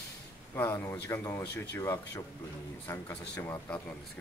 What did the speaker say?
まあ、時間との集中ワークショップに参加させてもらった後なんですけ